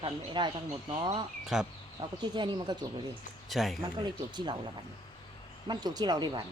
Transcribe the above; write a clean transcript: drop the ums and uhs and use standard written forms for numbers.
ทำไม่ได้ทั้งหมดเนาะ ครับ เราก็คิดแค่นี้มันก็จบเลยดิ ใช่ครับ มันก็เลยจบที่เราละบัดนี้มันจบที่เราได้บัด